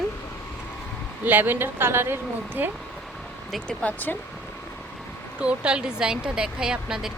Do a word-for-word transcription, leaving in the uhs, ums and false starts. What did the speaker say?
Lavender কালারের মধ্যে দেখতে পাচ্ছেন। টোটাল ডিজাইনটা দেখাই আপনাদের।